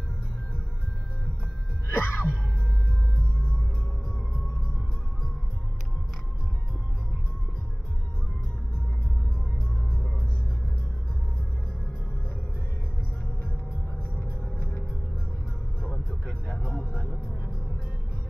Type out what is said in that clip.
Untuk kendaraan.